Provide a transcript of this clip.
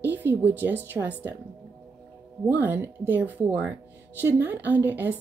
if you would just trust Him. One, therefore, should not underestimate.